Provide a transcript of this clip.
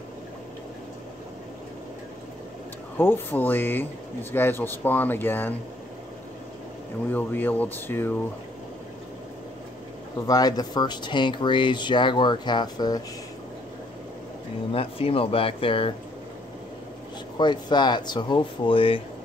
Hopefully these guys will spawn again and we will be able to provide the first tank raised jaguar catfish. And that female back there is quite fat, so hopefully.